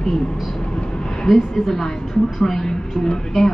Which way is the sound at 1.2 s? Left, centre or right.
Centre.